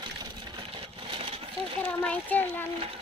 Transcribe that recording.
Segera main jalan.